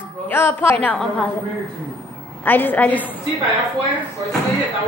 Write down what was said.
Pause. No, I'm pausing. I just. Sí, para allá fue. Por eso te dije, está.